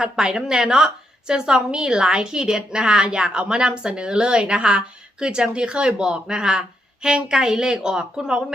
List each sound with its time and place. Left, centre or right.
0.0 s a woman's voice: centre